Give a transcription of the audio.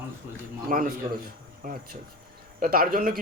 মানুষ করেছে। আচ্ছা আচ্ছা, তা তার জন্য।